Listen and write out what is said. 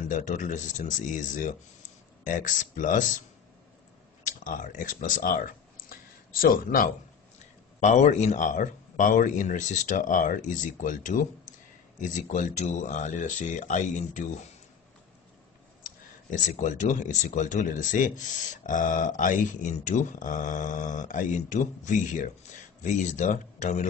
The total resistance is X plus R, X plus R. So now power in R, power in resistor R is equal to let us say I into, it's equal to let us say I into V here. V is the terminal.